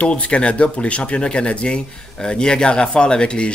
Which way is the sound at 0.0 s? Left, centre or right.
Left.